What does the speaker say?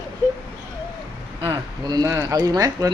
อ่ะโบนาน่าเอาอีกไหมโบนา